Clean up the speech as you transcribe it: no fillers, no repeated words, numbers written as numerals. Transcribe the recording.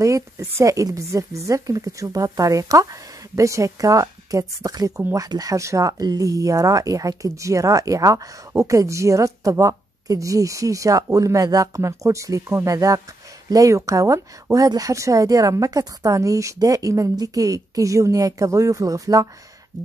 سائل بزاف بزاف كما كتشوفوا بهذه الطريقة، باش هكا كتصدق لكم واحد الحرشه اللي هي رائعة، كتجي رائعة وكتجي رطبه، كتجي هشيشه، والمذاق ما نقولش لكم مذاق لا يقاوم. وهاد الحرشه هذه راه ما كتخطانيش دائما ملي كيجيوني هكا ضيوف الغفلة.